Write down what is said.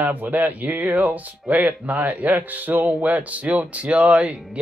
For that years, wet night, XO, wet,